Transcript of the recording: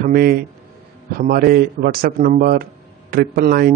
हमें हमारे WhatsApp number 999।